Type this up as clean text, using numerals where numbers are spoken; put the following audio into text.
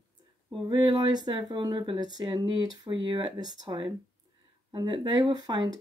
will realize their vulnerability and need for you at this time, and that they will find